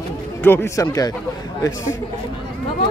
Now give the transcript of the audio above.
Go pisan, guys. Wis.